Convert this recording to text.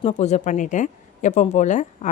பூஜை பண்ணிட்டேன். எப்பவும் போல்.